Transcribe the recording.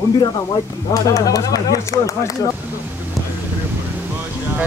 11 адам айттым. Башка 5 человек пошли.